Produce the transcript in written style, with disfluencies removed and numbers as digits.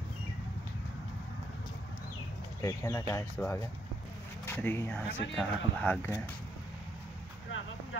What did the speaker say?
देखे ना कहाँ से भागे। अरे यहाँ से कहाँ भाग गए।